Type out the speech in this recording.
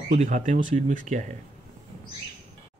आपको दिखाते हैं वो सीड मिक्स क्या है।